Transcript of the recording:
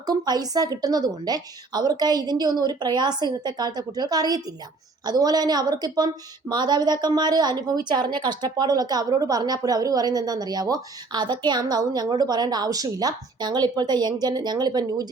പൈസ കിട്ടുന്നത് കൊണ്ട് അവർക്ക് ഇതിന്റെ ഒന്നും ഒരു പ്രയാസം ഇന്നത്തെ കാലത്തെ കുട്ടികൾക്ക് അറിയത്തില്ല. അതുപോലെ തന്നെ അവർക്കിപ്പം മാതാപിതാക്കന്മാർ അനുഭവിച്ചറിഞ്ഞ കഷ്ടപ്പാടുകളൊക്കെ അവരോട് പറഞ്ഞാൽ പോലും അവർ പറയുന്നത് എന്താണെന്നറിയാമോ? അതൊക്കെ അന്ന് അതൊന്നും ഞങ്ങളോട് പറയേണ്ട ആവശ്യമില്ല, ഞങ്ങളിപ്പോഴത്തെ ഞങ്ങളിപ്പം ന്യൂ.